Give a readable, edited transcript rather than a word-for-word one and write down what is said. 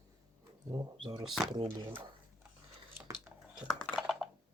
Ну, зараз спробуємо. Так.